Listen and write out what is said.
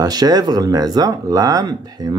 La chèvre المعزة، l'âne.